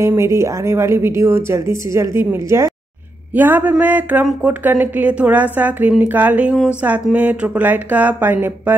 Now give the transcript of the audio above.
मेरी आने वाली वीडियो जल्दी से जल्दी मिल जाए। यहाँ पे मैं क्रम कोट करने के लिए थोड़ा सा क्रीम निकाल रही हूँ, साथ में ट्रोपोलाइट का पाइनएप्पल।